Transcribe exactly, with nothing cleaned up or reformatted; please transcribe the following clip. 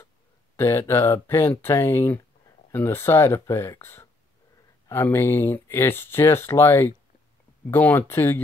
that uh, pentane and the side effects. I mean, it's just like going to